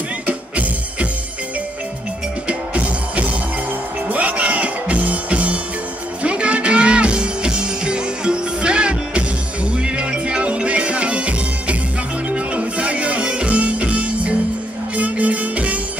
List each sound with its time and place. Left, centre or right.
0.3 s music: right
2.4 s music: right